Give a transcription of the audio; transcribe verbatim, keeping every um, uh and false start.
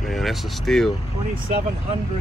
Man, that's a steal. twenty-seven hundred.